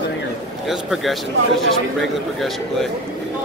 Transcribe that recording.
It was progression. It was just regular progression play.